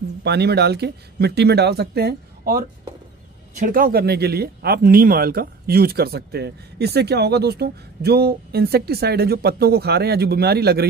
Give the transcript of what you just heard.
पानी में डाल के मिट्टी में डाल सकते हैं और छिड़काव करने के लिए आप नीम ऑयल का यूज कर सकते हैं। इससे क्या होगा दोस्तों, जो इंसेक्टिसाइड है जो पत्तों को खा रहे हैं या जो बीमारी लग रही